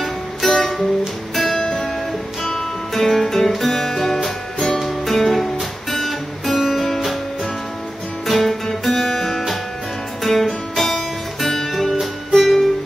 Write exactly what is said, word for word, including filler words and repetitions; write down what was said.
(no speech)